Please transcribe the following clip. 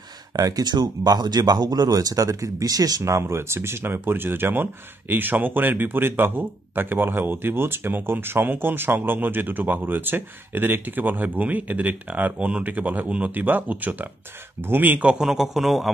কিছু বাহু, যে বাহুগুলো রয়েছে তাদের কিছু বিশেষ নাম রয়েছে, বিশেষ নামে পরিচিত। যেমন এই সমকোণের বিপরীত বাহু তাকে বলা হয় অতিভুজ, এবং কোন সমকোণ সংলগ্ন যে দুটো বাহু রয়েছে এদের একটিকে বলা হয় ভূমি, এদের আর অন্যটিকে বলা হয় উন্নতি বা উচ্চতা। ভূমি কখনো কখনো